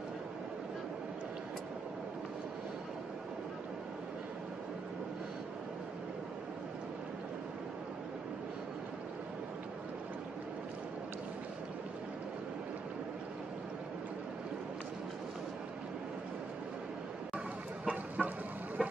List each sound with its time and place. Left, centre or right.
17.8 s chicken: right
18.8 s vehicle: centre